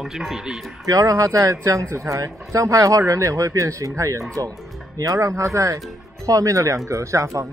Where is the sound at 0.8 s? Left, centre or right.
Right.